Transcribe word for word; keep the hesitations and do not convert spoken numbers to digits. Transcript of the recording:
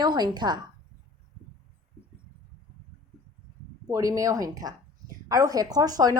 সংখ্যা, পৰিমেয় সংখ্যা। আৰু শেষৰ ছয়।